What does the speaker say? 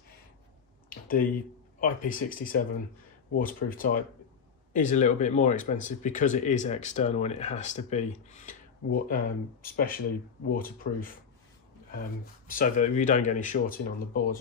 The IP67 waterproof type is a little bit more expensive because it is external and it has to be specially waterproof, so that we don't get any shorting on the boards.